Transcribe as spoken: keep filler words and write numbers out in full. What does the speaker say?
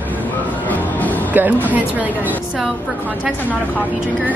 Good. Okay, it's really good. So for context, I'm not a coffee drinker.